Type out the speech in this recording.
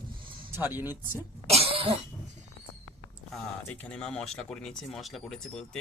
ছাড়িয়ে নিচ্ছে। আর এখানে মা মশলা করে নিচ্ছে। মশলা করেছে বলতে।